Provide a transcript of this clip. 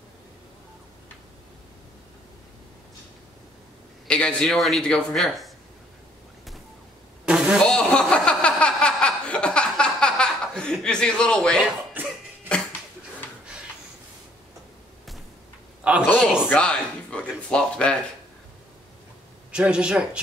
Hey guys, do you know where I need to go from here? Oh! You see his little wave? Oh, Oh god, he fucking flopped back. Sure.